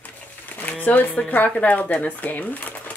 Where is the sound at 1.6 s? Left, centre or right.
Left.